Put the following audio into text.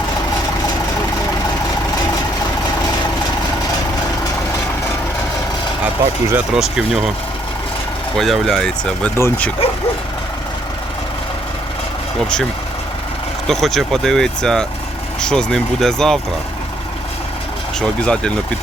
А так уже трошки в нього появляється видончик. В общем, хто хоче подивитися, що з ним буде завтра, що обов'язково.